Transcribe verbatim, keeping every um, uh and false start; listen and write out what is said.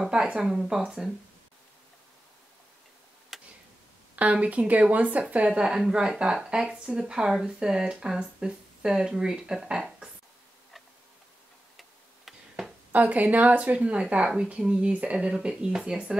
Back down on the bottom. And we can go one step further and write that x to the power of a third as the third root of x. Okay, now it's written like that, we can use it a little bit easier. So